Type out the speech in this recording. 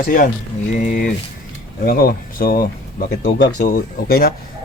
Kasi yan, eh, ewan ko. So, bakit tugag? So, okay na.